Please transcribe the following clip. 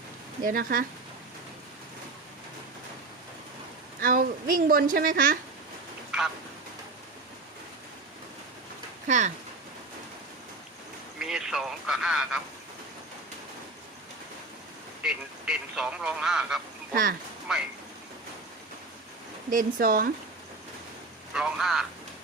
เดี๋ยวนะคะ เอาวิ่งบนใช่ไหมคะ ครับ ค่ะ มี2กับ5ครับ เด่น2รอง5ครับบน ค่ะ ไม่ เด่นสอง รอง5